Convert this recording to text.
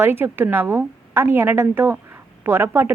చెప్తున్నావు అని అనడంతో పొరపాటు.